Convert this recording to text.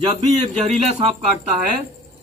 जब भी ये जहरीला सांप काटता है।